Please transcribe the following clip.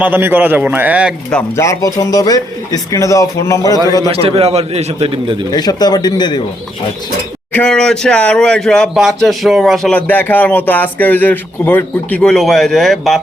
দামাদামি করা যাবো না, একদম। যার পছন্দ হবে স্ক্রিনে দেওয়া ফোন নম্বরে যোগাযোগ করবেন। আবার এই সপ্তাহে ডিম দিয়ে দিবেন। এই সপ্তাহে আবার ডিম দিয়ে দিব। আচ্ছা, এখানে রয়েছে আরো একজোড়া বাচ্চা সহ মাশাআল্লাহ দেখার মতো। আজকে ওই যে কি কইলো ভাই যে।